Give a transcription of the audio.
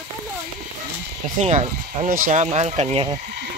Kasi nga, ano siya, mahal ka niya.